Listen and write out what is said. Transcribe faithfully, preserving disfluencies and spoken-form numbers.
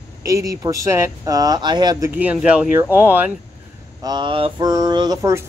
eighty percent. Uh, I had the Guindel here on uh, for the first